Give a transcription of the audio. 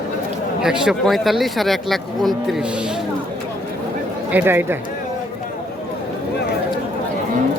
145 আর 1,29,000। এটা।